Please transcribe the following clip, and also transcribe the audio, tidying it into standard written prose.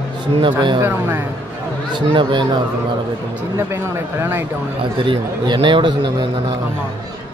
சின்ன பையன். சங்கரம்ண்ணே. சின்ன பையன் தான் ஒருத்தன் மேலே போயிட்டு. சின்ன பையன் கிடையாது, கல்யாணம் ஆகிட்டு அவனுக்கு. அது தெரியும், என்னையோட சின்ன பையன் தானே. ஆமாம்.